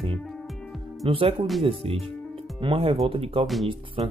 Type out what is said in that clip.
tempo. No século XVI, uma revolta de calvinistas